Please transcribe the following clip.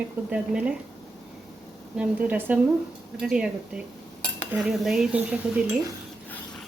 ಕುದ್ದಾದಮೇಲೆ ನಮ್ಮದು ರಸಮ್ಮು ರೆಡಿಯಾಗುತ್ತೆ. ನೋಡಿ, ಒಂದು 5 ನಿಮಿಷ ಕುದೀಲಿ.